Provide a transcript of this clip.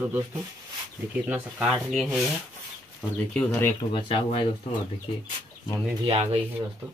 तो दोस्तों देखिए इतना सा काट लिए हैं यह, और देखिए उधर एक तो बचा हुआ है दोस्तों। और देखिए मम्मी भी आ गई है दोस्तों।